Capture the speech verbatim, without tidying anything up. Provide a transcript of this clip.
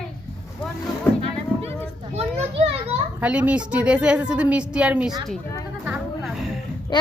খালি মিষ্টি, দেশে এসে শুধু মিষ্টি আর মিষ্টি।